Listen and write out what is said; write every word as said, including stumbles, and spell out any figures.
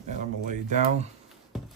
And I'm gonna lay it down.